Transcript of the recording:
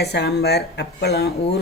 சாம்பார், அப்பளம், ஊறுகாய்.